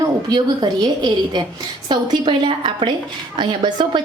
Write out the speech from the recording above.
ઉપયોગ કરીએ એ રીતે. સૌથી પહેલાં આપણે અહીંયા 200.